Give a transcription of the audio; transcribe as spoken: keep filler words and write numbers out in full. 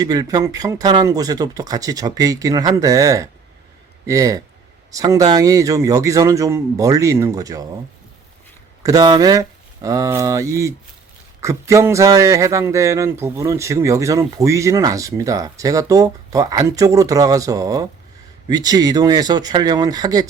오십일 평 평탄한 곳에서부터 같이 접해 있기는 한데, 예, 상당히 좀 여기서는 좀 멀리 있는 거죠. 그 다음에 어, 이 급경사에 해당되는 부분은 지금 여기서는 보이지는 않습니다. 제가 또 더 안쪽으로 들어가서 위치 이동해서 촬영은 하겠.